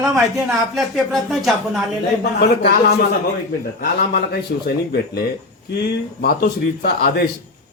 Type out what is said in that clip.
माहिती आहे ना, आपल्याच पेपरात नाही छापून आलेलं आहे. पण काल आम्हाला, भाऊ एक मिनिट, काल आम्हाला काही शिवसैनिक भेटले की मातोश्रीचा आदेश.